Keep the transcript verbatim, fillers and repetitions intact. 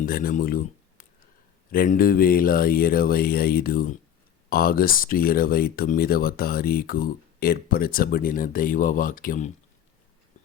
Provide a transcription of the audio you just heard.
వందనములు. రెండు వేల ఇరవై ఐదు ఆగస్టు ఇరవై తొమ్మిదవ తారీఖు ఏర్పరచబడిన దైవవాక్యం.